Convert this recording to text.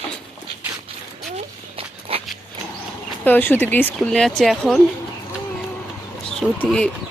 তো শ্রুতিকে স্কুল নিয়ে যাচ্ছে এখন। শ্রুতি।